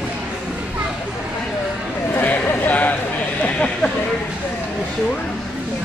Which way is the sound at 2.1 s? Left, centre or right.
Left.